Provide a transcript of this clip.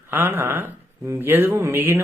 ஆனால் எதுவும் மிகினும்.